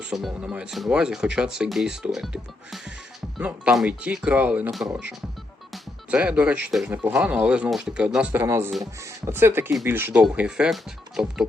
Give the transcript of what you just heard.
Умовно мається на увазі, хоча це гей силует, типу. Ну, там і ті крали, ну коротше. Це, до речі, теж непогано, але знову ж таки, одна сторона з. Оце такий більш довгий ефект, тобто.